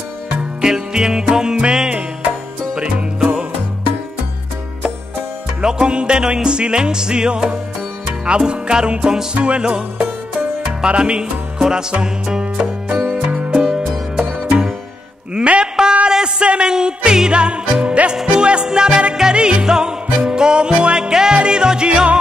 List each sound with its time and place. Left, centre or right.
0.6 s music: centre
5.6 s music: right
13.7 s music: centre
15.3 s a sound: right
16.4 s music: right